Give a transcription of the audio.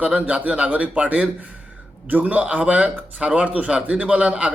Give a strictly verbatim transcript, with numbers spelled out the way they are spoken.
করেন জাতীয় নাগরিক পার্টির যুগ্ম আহ্বায়ক সারোয়ার তুষার। তিনি বলেন।